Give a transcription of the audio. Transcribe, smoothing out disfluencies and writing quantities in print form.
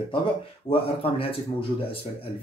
بالطبع، وأرقام الهاتف موجودة أسفل.